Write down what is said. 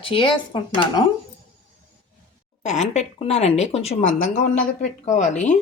Chia వేసుకుంటున్నాను. Pan పెట్టుకున్నానండి, కొంచెం మందంగా ఉన్నది పెట్టుకోవాలి.